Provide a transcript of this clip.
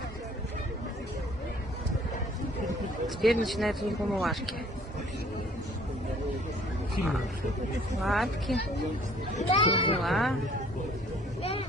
Теперь начинают у них умывашки. Лапки. Дела.